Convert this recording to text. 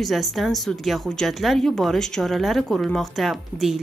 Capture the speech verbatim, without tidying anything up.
Yuzasidan sudga hujjatlar yuborish choralari ko'rilmoqda, deyiladi.